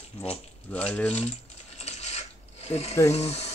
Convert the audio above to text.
Wow, the alien eating.